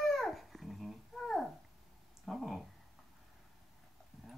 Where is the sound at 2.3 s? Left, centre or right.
Centre.